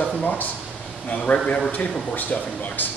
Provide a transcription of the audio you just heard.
Stuffing box, and on the right we have our taperbore stuffing box.